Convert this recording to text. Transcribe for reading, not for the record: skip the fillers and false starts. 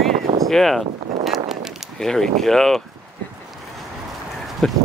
Yeah. Here we go.